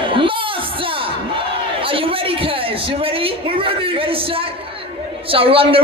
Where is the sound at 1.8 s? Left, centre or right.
Right.